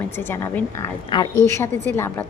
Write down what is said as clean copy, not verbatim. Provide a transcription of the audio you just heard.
কমেন্টসে জানাবেন। আর এর সাথে যে লাবড়া।